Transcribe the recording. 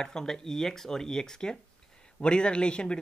From the Ex or Ex square. What is the relation between